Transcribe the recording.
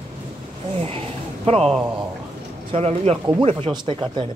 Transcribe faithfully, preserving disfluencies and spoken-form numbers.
Eh, però se io al comune facevo ste catene.